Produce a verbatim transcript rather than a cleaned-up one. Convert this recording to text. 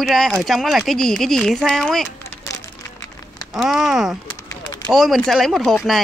Ra ở trong nó là cái gì, cái gì hay sao ấy. À. Ôi, mình sẽ lấy một hộp này.